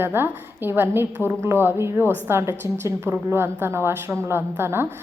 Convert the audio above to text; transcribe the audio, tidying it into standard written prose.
కదా, ఇవన్నీ పురుగులు అవి ఇవి వస్తూ ఉంటాయి, చిన్న చిన్న పురుగులు అంతానా వాష్రూమ్లో అంతానా.